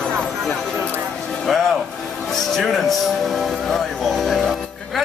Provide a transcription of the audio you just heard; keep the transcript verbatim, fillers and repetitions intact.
Well, students, where are you all? There you are.